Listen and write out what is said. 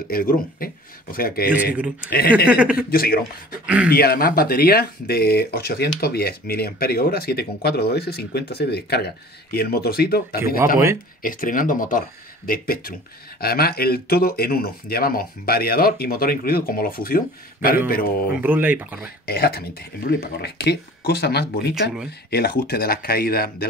El Grom, ¿eh? O sea que... Yo soy Grom. Yo soy Grom. Y además batería de 810 mAh, 7,4 2S, 50C de descarga. Y el motorcito también estamos guapo, ¿eh? Estrenando motor de Spectrum. Además, el todo en uno. Llevamos variador y motor incluido como la fusión, ¿vale? Pero en brushless y para correr. Exactamente, en brushless y para correr. Qué cosa más bonita. Chulo, ¿eh? El ajuste de las caídas de